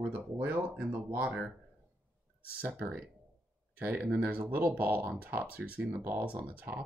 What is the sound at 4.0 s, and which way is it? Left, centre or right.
Speech, centre.